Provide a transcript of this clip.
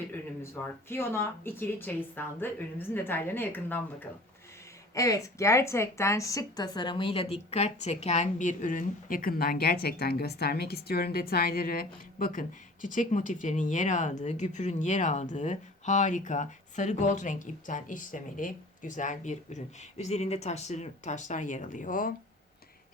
Bir ürünümüz var. Fiona ikili çeyiz sandığı. Ürünümüzün detaylarına yakından bakalım. Evet, gerçekten şık tasarımıyla dikkat çeken bir ürün. Yakından gerçekten göstermek istiyorum detayları. Bakın, çiçek motiflerinin yer aldığı, güpürün yer aldığı harika sarı gold renk ipten işlemeli güzel bir ürün. Üzerinde taşlar yer alıyor.